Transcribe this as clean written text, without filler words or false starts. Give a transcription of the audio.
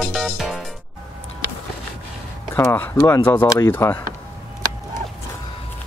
看啊，乱糟糟的一团。